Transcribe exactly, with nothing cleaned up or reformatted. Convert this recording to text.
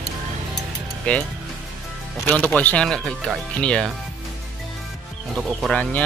Oke. Oke, untuk posisinya kan kayak, kayak gini ya. Untuk ukurannya.